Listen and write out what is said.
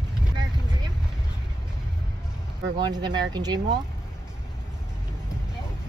American Dream. We're going to the American Dream Wall?